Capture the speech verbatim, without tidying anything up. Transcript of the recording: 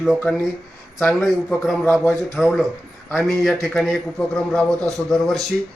लोकांनी चांगला उपक्रम राबवायचं ठरवलं. आम्ही या ठिकाणी एक उपक्रम राबवत असतो दरवर्षी.